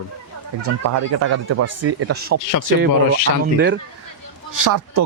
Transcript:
একজন পাহাড়িকে টাকা দিতে পারছি, এটা সবচেয়ে বড় আনন্দের সার্থক।